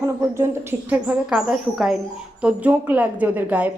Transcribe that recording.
এখনও পর্যন্ত ঠিকঠাকভাবে কাদা শুকায়নি, তো জোঁক লাগছে ওদের গায়ে।